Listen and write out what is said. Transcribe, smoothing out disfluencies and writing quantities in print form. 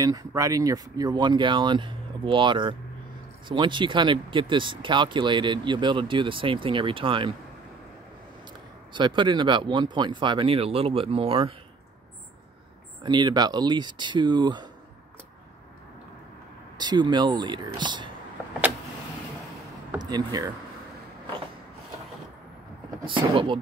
Right in your 1 gallon of water. So once you kind of get this calculated, you'll be able to do the same thing every time. So I put in about 1.5. I need a little bit more. I need about at least two milliliters in here. So what we'll